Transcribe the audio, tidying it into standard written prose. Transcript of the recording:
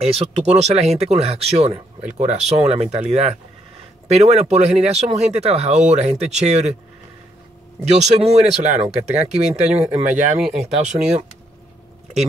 Eso tú conoces a la gente con las acciones, el corazón, la mentalidad. Pero bueno, por lo general somos gente trabajadora, gente chévere. Yo soy muy venezolano, aunque tenga aquí 20 años en Miami, en Estados Unidos. En